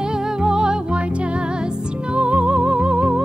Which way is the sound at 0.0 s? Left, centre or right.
Centre.